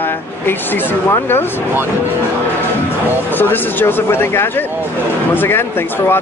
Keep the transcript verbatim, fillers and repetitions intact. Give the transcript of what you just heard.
H T C One goes. So this is Joseph with Engadget. Once again, thanks for watching.